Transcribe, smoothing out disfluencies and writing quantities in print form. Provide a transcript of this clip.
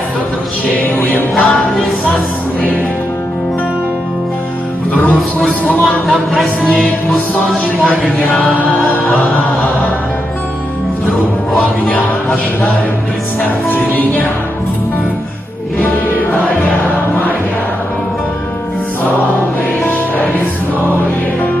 Тот ручей у янтарной сосны. Вдруг сквозь туман там краснеет кусочек огня. Вдруг у огня ожидают, представьте меня. Милая моя, солнышко лесное.